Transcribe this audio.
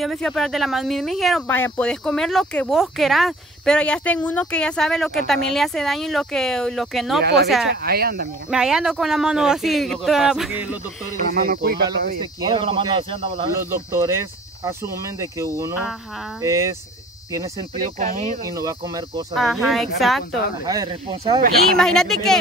Yo me fui a operar de la mano y me dijeron, vaya, podés comer lo que vos querás, pero ya está en uno que ya sabe lo que también le hace daño y lo que no, pues, o sea, ahí anda, mira. Ahí ando con la mano así. Lo que pasa es que los doctores dicen, coma lo que usted quiera, porque los doctores asumen de que uno tiene sentido común y no va a comer cosas dañinas. Exacto. Ajá, es responsable. Y imagínate que